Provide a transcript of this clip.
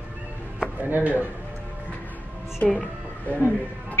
¿Estás nervioso? Sí. ¿Estás nervioso?